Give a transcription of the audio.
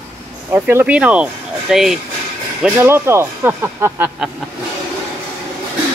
Or Filipino, say, win the lotto.